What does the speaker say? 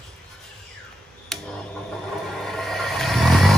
(no speech)